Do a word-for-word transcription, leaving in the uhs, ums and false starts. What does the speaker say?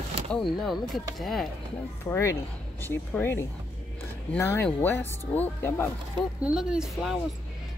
Oh no, look at that. That's pretty. She pretty. Nine West. Whoop, y'all about, whoop, and look at these flowers.